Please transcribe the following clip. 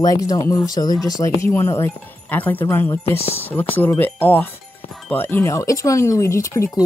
Legs don't move, so they're just like, if you want to like act like they're running like this, it looks a little bit off. But, you know, it's running Luigi. It's pretty cool.